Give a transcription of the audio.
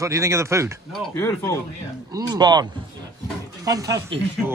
What do you think of the food? Beautiful. Spot on. Fantastic.